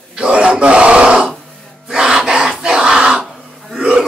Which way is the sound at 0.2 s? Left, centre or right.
Right.